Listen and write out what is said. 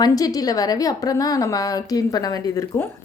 மண்சட்டியில் வரவி அப்புறம் தான் நம்ம க்ளீன் பண்ண வேண்டியது இருக்கும்.